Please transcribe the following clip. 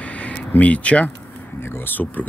Mića, njegova supruga.